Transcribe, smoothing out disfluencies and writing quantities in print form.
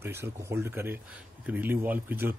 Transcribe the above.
Pressure को hold करे, एक रिलीफ वाल्व की जरूरत।